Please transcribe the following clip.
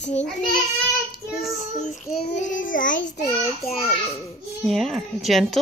He's getting his eyes to look at me. Yeah, gentle.